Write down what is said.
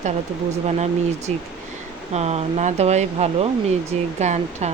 তারা তো বুঝবে না, মিউজিক না দেওয়াই ভালো, মিউজিক গান।